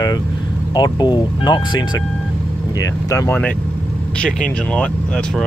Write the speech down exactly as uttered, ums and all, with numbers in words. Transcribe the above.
Oddball knock sensor. Yeah, don't mind that check engine light. That's for